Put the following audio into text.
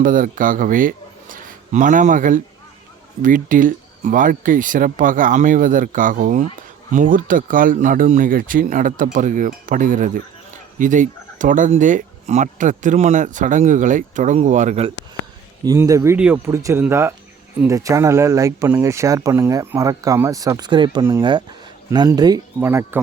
என்பதற்காகவே மணமகள் வீட்டில் வாழ்க்கை சிறப்பாக அமைவதற்காகவும் முகூர்த்த கால் நடும் நிகழ்ச்சி நடத்தப்படுகிறது. இதை தொடர்ந்தே மற்ற திருமண சடங்குகளை தொடங்குவார்கள். இந்த வீடியோ பிடிச்சிருந்தா இந்த சேனலை லைக் பண்ணுங்கள், ஷேர் பண்ணுங்கள், மறக்காமல் சப்ஸ்கிரைப் பண்ணுங்கள். நன்றி, வணக்கம்.